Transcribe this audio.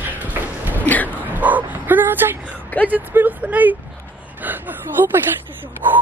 We're not outside. Guys, it's the middle of the night. Oh my god.